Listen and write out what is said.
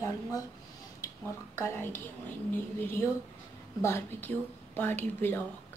डालूंगा और कल आएगी हमारी नई video barbecue party vlog.